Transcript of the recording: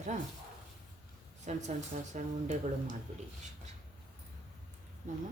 ಸಣ್ಣ ಸಣ್ಣ ಸಣ್ಣ ಸಣ್ಣ ಉಂಡೆಗಳು ಮಾಡಿಬಿಡಿ ವೀಕ್ಷಕರೇ. ನಮ್ಮ.